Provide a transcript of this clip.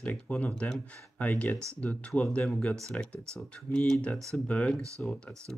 Select one of them, I get the two of them got selected. So to me, that's a bug. So that's the